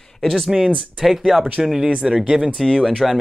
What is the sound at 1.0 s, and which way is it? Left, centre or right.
Speech, centre.